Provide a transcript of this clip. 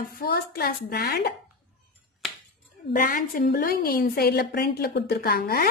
First class brand சிம்பிளும் இங்கே இன்சைடில் பிரிண்ட்ல கொடுத்துருக்காங்க.